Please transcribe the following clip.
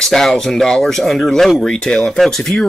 $6,000 under low retail. And folks, if you